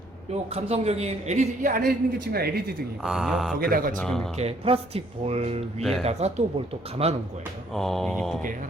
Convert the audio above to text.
요 감성적인 LED, 이 안에 있는 게 지금 LED 등이거든요. 아, 그렇구나. 거기다가 지금 이렇게 플라스틱 볼 위에다가 또 뭘 또 감아 놓은 거예요. 이쁘게.